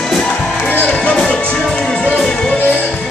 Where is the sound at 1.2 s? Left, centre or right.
Centre.